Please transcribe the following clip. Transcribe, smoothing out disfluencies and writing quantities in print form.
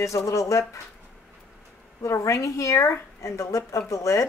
There's a little lip, little ring here, and the lip of the lid.